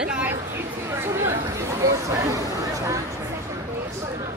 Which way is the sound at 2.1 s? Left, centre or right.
Right.